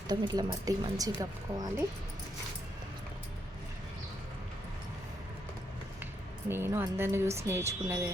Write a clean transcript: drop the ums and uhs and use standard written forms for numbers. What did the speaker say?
మొత్తం ఇట్లా మట్టి మంచిగా కప్పుకోవాలి. నేను అందరిని చూసి నేర్చుకున్నదే.